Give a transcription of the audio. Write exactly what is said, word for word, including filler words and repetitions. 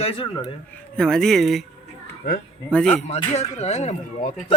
കഴിച്ചിട്ടുണ്ടോ? മതി. മതി. മതിയാക്കരുത്, അങ്ങനെ മൊത്തം.